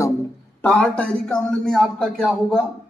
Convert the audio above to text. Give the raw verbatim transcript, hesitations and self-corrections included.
टारटैरिक अम्ल में आपका क्या होगा?